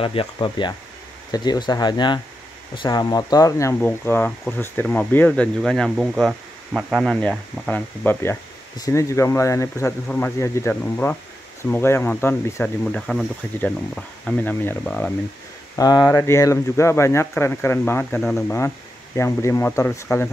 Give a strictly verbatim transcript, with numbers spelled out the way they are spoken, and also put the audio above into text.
Arabia Kebab ya. Jadi usahanya usaha motor nyambung ke kursus setir mobil dan juga nyambung ke makanan ya, makanan kebab ya. Di sini juga melayani pusat informasi haji dan umroh. Semoga yang nonton bisa dimudahkan untuk haji dan umroh. Amin amin ya rabbal alamin. Uh, ready helm juga banyak, keren-keren banget, ganteng-ganteng banget. Yang beli motor sekalian.